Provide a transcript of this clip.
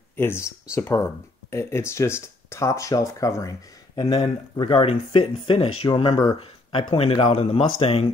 is superb. It's just top shelf covering. And then regarding fit and finish, you'll remember I pointed out in the Mustang